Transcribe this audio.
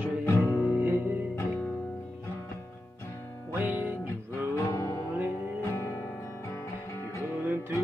Strange when you're rolling through.